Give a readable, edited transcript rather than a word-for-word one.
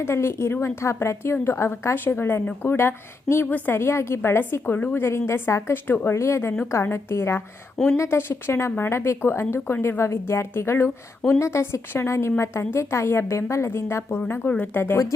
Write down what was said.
ಇರುವಂತಹ ಪ್ರತಿಯೊಂದು ಅವಕಾಶಗಳನ್ನು ಕೂಡ ನೀವು ಸರಿಯಾಗಿ ಬಳಸಿಕೊಳ್ಳುವುದರಿಂದ ಸಾಕಷ್ಟು ಒಳ್ಳೆಯದನ್ನು ಕಾಣುತ್ತೀರಾ. ಉನ್ನತ ಶಿಕ್ಷಣ ಮಾಡಬೇಕು ಅಂದುಕೊಂಡಿರುವ ವಿದ್ಯಾರ್ಥಿಗಳು ಉನ್ನತ ಶಿಕ್ಷಣ ನಿಮ್ಮ ತಂದೆ ತಾಯಿಯ ಬೆಂಬಲದಿಂದ ಪೂರ್ಣಗೊಳ್ಳುತ್ತದೆ.